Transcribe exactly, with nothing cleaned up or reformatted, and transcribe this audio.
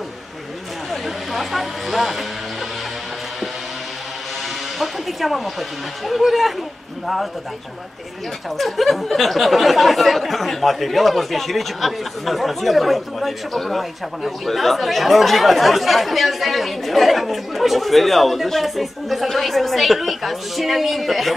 Da. Bă, cum te cheamă, mă, pe tine? Ungureanu. Da, altă dată. Material a fost și reciproc. Bă, noi ce făcem aici până acum? Da. Și noi obligații. Ofelia, auzi și tu. Nu, îi spusei lui ca să țină minte.